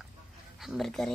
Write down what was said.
Hamburger.